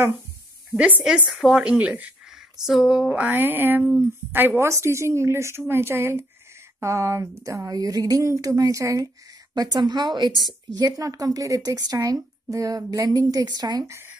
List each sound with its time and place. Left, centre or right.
1.0 s speech: centre
3.3 s speech: right
4.3 s a woman's voice: right
9.5 s a woman's voice: right
13.8 s speech: right